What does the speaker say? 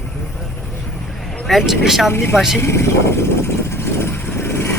And এই সামনে পাশেই।